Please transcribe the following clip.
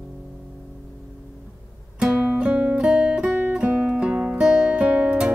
(no speech)